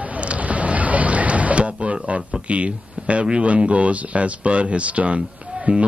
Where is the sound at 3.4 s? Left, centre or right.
Right.